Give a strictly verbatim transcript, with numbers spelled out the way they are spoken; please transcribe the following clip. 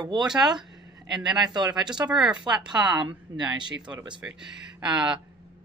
Water, and then I thought if I just offer her a flat palm, no, she thought it was food. Uh,